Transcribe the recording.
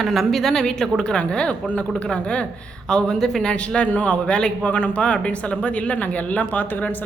நம்பி தானே வீட்டில் கொடுக்குறாங்க, பொண்ணை கொடுக்குறாங்க. அவள் வந்து ஃபினான்ஷியலாக இன்னும் அவள் வேலைக்கு போகணும்ப்பா அப்படின்னு சொல்லும்போது, இல்லை நாங்கள் எல்லாம் பார்த்துக்குறோன்னு.